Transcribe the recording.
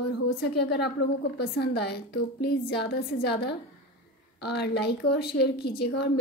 और हो सके अगर आप लोगों को पसंद आए तो प्लीज़ ज़्यादा से ज़्यादा लाइक और शेयर कीजिएगा। और।